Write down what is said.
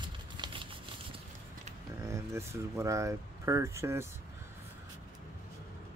And this is what I purchased.